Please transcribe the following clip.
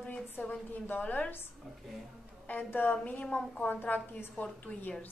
$117. Okay. And the minimum contract is for 2 years.